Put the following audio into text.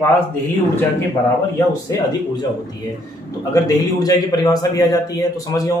पास देहली ऊर्जा के बराबर या उससे अधिक ऊर्जा होती है। तो अगर देहली ऊर्जा की परिभाषा भी आ जाती है तो समझ गया।